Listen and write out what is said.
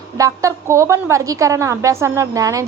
Doctor కోబన్ వర్గీకరణ అభ్యాసంలో జ్ఞానేంద్రియాలు.